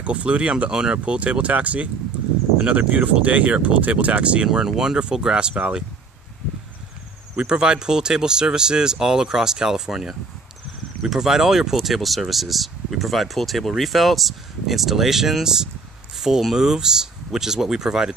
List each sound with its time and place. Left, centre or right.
0.0 s speech: right
4.5 s speech: centre
7.3 s speech: centre